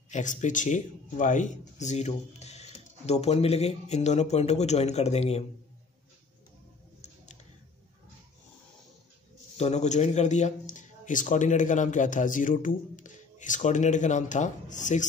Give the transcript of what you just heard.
X पे 6, Y 0। दो point मिल गए, इन दोनों पॉइंटों को ज्वाइन कर देंगे हम। दोनों को ज्वाइन कर दिया। इस कोऑर्डिनेट का नाम क्या था? 0 2। इस कोऑर्डिनेट का नाम था 6।